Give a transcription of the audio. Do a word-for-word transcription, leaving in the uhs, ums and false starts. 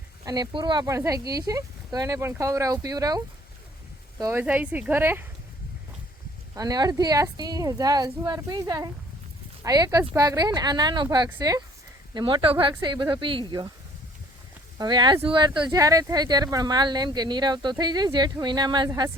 અને પૂર્વા પણ જાગી છે, તો એને પણ ખવડાવું પીવરાવું. તો હવે જાય છે ઘરે. અને અડધી આસની જુવાર પી જાય. આ એક જ ભાગ રહે ને, આ નાનો ભાગ છે ને મોટો ભાગ છે એ બધો પી ગયો. હવે આ જુવાર તો જ્યારે થાય ત્યારે પણ માલને એમ કે નીરાવ તો થઈ જાય, જેઠ મહિનામાં જ હાસી.